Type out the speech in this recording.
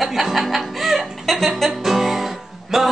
(no speech)